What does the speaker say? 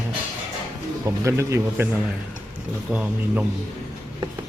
ผมก็นึกอยู่ว่าเป็นอะไร แล้วก็มีนม